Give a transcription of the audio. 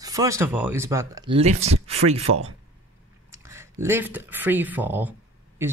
First of all, it's about lift freefall. Lift freefall is